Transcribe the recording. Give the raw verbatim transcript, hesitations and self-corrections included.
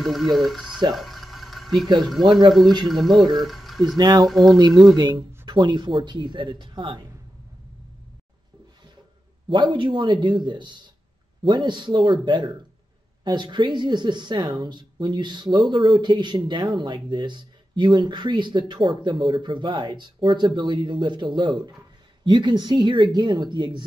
The wheel itself, because one revolution of the motor is now only moving twenty-four teeth at a time. Why would you want to do this? When is slower better? As crazy as this sounds, when you slow the rotation down like this, you increase the torque the motor provides, or its ability to lift a load. You can see here again with the exact